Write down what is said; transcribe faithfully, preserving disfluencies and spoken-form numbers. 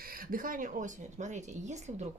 Дыхание осени. Смотрите, если вдруг